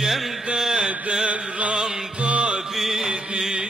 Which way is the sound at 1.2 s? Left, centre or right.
Right.